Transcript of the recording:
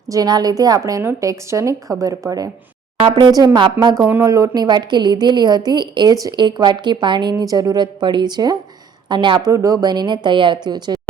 જેના લીધે આપણે એનું ટેક્સચરની ખબર પડે. આપણે જે માપમાં ઘઉંનો લોટની વાટકી લીધેલી હતી એ જ એક વાટકી પાણીની જરૂરત પડી છે અને આપણું ડો બનીને તૈયાર થયું છે.